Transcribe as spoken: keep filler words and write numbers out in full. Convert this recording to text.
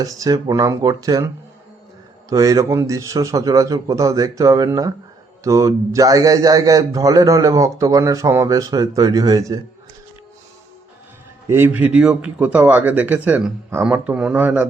এসছে, প্রণাম করছেন। তো এইরকম দৃশ্য সচরাচর কোথাও দেখতে পাবেন না। তো জায়গায় জায়গায় ঢলে ঢলে ভক্তগণের সমাবেশ হয়ে তৈরি হয়েছে। এই ভিডিও কি কোথাও আগে দেখেছেন? আমার তো মনে হয় না।